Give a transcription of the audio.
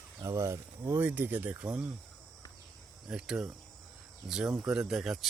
আবার ওই দিকে দেখুন, একটু জুম করে দেখাচ্ছি।